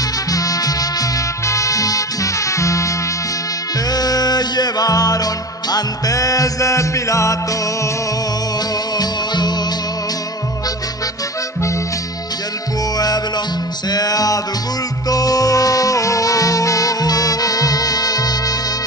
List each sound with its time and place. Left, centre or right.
0.3 s music: left
3.9 s music: left
8.9 s music: left
12.9 s music: left